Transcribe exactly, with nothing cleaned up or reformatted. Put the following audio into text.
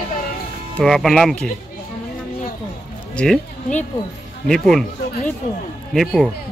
তো আপনার নাম কি? আমার নাম নিপু। জি? নিপু। নিপুণ? নিপু। নিপু।